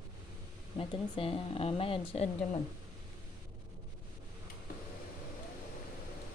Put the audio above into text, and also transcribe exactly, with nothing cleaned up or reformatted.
Máy tính sẽ, à, máy in sẽ in cho mình.